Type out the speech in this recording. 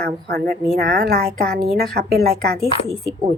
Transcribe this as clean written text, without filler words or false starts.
ามขวัญแบบนี้นะ รายการนี้นะคะ เป็นรายการที่ 40 อุ้ย